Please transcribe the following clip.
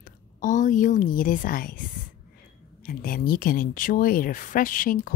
All you'll need is ice. And then you can enjoy a refreshing